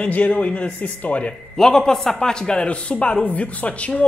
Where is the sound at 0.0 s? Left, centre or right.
Left.